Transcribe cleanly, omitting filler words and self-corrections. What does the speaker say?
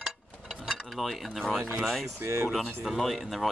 Get the light in the right place. Hold on, is the light in the right